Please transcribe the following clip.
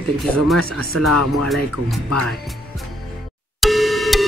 Thank you so much. Assalamualaikum. Bye.